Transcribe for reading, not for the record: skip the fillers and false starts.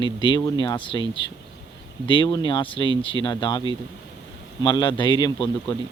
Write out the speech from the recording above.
దేవుణ్ణి ఆశ్రయించు. దేవుణ్ణి ఆశ్రయించిన దావీదు మరలా ధైర్యం పొందుకొని.